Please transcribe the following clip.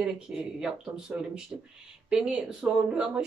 Yaptığımı söylemiştim. Beni zorluyor ama.